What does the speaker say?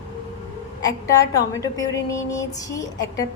একটা tomato puree নিয়ে নিয়েছি, একটা।